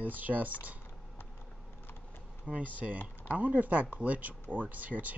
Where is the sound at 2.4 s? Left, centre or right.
Right.